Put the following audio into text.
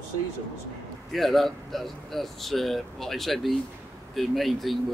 Seasons. Yeah, that's what I said. The main thing.